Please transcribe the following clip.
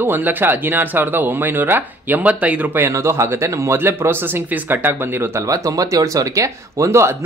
1,16,985 ರೂಪಾಯಿ ಅನ್ನೋದು ಆಗುತ್ತೆ. ಮೊದಲೇ ಪ್ರೊಸೆಸಿಂಗ್ ಫೀಸ್ ಕಟ್ಟಾಗಿ ಬಂದಿರುತ್ತಲ್ವಾ, 97,000ಕ್ಕೆ ಒಂದು.